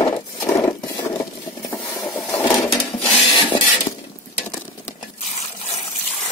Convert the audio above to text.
(no speech)